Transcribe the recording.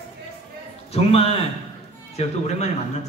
정말 제가 또 오랜만에 만났잖아요.